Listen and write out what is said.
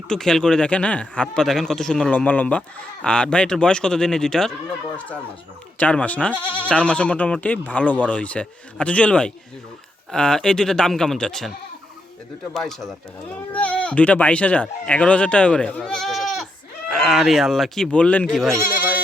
একটু খেয়াল করে দেখেন, হ্যাঁ, হাত পা দেখেন কত সুন্দর লম্বা লম্বা। আর ভাই, এটার বয়স কত দিন এই দুইটার? এগুলো বয়স 4 মাস ভাই। 4 মাস না? 4 মাসে মোটামুটি ভালো বড় হয়েছে। আচ্ছা জুয়েল ভাই, জি ভাই। এই দুইটার দাম কেমন চাচ্ছেন? এই দুটো 22,000 টাকা দাম পড়বে। দুইটা 22,000, 11,000 টাকা করে। 11,000 টাকা পিস। আরে আল্লাহ, কি বললেন কি ভাই! ভাই।